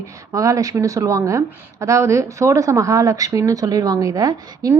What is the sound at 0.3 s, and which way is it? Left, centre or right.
A woman's voice, right.